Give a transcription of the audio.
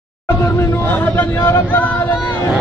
منه أحدا يا رب العالمين.